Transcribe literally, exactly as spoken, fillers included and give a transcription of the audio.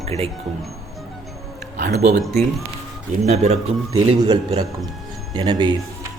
கிடைக்கும். அனுபவத்தில் என்ன பிறக்கும்? தெளிவுகள் பிறக்கும். எனவே.